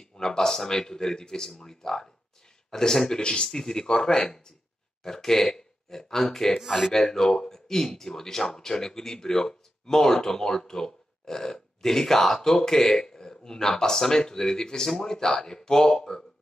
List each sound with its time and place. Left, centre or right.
0.0 s speech: centre
3.4 s speech: centre